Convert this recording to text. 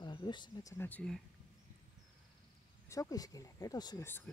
Rusten met de natuur. Is ook eens een keer lekker dat ze rustig.